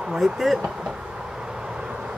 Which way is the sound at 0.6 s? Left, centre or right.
Centre.